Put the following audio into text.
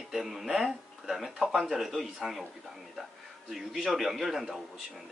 때문에 그 다음에 턱 관절에도 이상이 오기도 합니다. 그래서 유기적으로 연결된다고 보시면 돼요.